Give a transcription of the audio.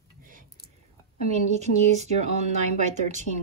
I mean, you can use your own 9x13